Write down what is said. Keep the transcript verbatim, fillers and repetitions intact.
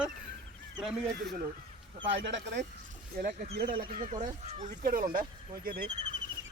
ക്രമീകരിച്ചിരിക്കുന്നത്. അപ്പോൾ അതിന്റെ ഇടയ്ക്ക് ഇലക്ക ചീരയുടെ ഇലക്കൊക്കെ കുറേ പുഴുക്കേടുകളുണ്ട്. നോക്കിയത്.